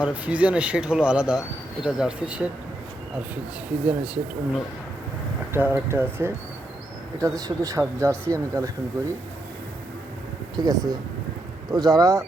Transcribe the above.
আর ফ্রিজিয়ানের shade হলো আলাদা, এটা জার্সির শেড, আর ফ্রিজিয়ানের শেড অন্য একটা আরেকটা আছে। এটাতে শুধু জার্সি আমি কালেকশন করি, ঠিক আছে। তো যারা